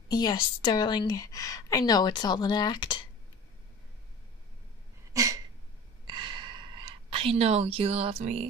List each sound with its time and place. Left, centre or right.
0.2 s a woman's voice: left
6.0 s gasp: right